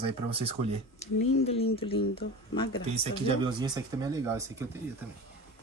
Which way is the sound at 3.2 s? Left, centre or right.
Centre.